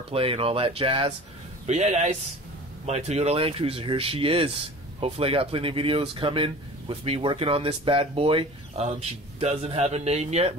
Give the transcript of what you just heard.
CarPlay and all that jazz. But yeah, guys, my Toyota Land Cruiser, here she is. Hopefully I got plenty of videos coming with me working on this bad boy. She doesn't have a name yet.